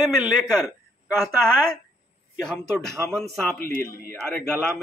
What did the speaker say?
में लेकर कहता है कि हम तो धामन सांप ले लिए। अरे गला में।